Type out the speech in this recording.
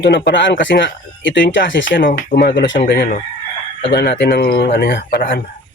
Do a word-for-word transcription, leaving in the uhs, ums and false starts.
Ito ng paraan kasi nga ito yung chassis yan, oh. Gumagalaw siyang ganyan, oh. Lagyan natin ng ano niya, paraan.